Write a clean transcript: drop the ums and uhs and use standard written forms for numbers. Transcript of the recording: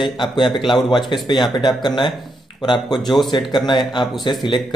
आपको यहाँ पे cloud watch face पे यहाँ पे टैप करना है और आपको जो सेट करना है आप उसे सिलेक्ट।